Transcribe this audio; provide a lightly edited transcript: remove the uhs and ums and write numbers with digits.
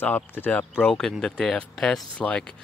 Up, that they are broken, that they have pests like